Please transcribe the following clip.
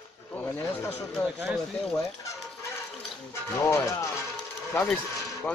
La galleda està sota sobre teu, eh? No, ¿sabes?